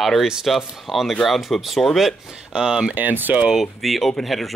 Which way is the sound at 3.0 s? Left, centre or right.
Right.